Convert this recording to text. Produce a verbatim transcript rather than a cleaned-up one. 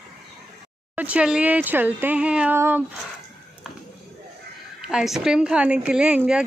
तो चलिए चलते हैं अब आइसक्रीम खाने के लिए इंडिया।